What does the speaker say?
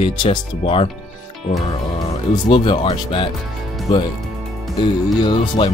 Did chest to bar, or it was a little bit archback, but it was like